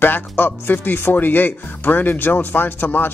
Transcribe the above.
Back up 50-48. Brandon Jones finds Tamaj.